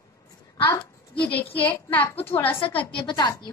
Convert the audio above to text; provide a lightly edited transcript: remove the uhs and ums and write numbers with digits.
अब ये देखिए, मैं आपको थोड़ा सा करके बताती हूँ।